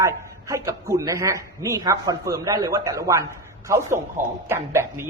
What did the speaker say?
ให้กับคุณนะฮะ นี่ครับ confirm ได้เลยว่าแต่ละวันเขาส่งของกันแบบนี้